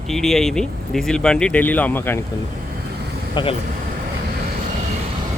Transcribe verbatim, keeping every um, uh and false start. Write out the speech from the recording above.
TDI ఇది diesel బండి, ఢిల్లీలో అమ్మకానికి ఉంది. పగలు.